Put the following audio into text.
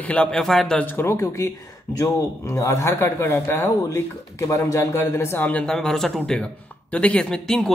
खिलाफ एफआईआर दर्ज करो, क्योंकि जो आधार कार्ड का डाटा है वो लीक के बारे में जानकारी देने से आम जनता में भरोसा टूटेगा। तो देखिए इसमें तीन।